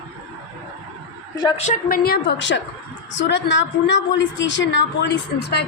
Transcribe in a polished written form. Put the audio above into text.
રક્ષક બન્યા ભક્ષક. સુરતના પુના પોલીસ સ્ટેશનના પોલીસ ઇન્સ્પેક્ટર.